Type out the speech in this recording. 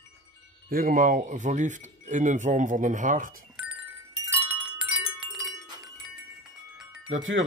Helemaal verliefd in een vorm van een hart. Natuurlijk.